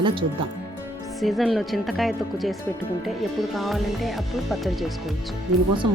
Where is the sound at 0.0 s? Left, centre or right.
Centre.